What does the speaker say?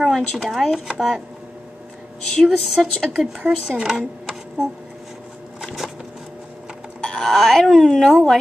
When she died, but she was such a good person, and, well, I don't know why.